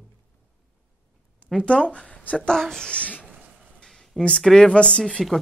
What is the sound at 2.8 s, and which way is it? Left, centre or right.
Speech, left.